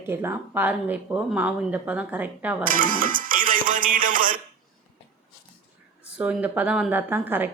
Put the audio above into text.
இறக்கிடலாம். பாருங்கள், இப்போது மாவு இந்த பதம் கரெக்டாக வரணும். ஸோ இந்த பதம் வந்தால் தான் கரெக்டாக.